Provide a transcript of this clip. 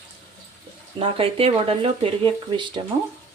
నాకైతే వడల్లో పెరుగు ఎక్కువ ఇష్టము.